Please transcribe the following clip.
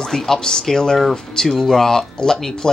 The upscaler to let me play.